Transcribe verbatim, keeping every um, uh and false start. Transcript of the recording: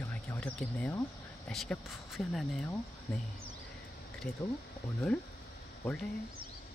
구경하기 어렵겠네요. 날씨가 푸연하네요. 네. 그래도 오늘 원래.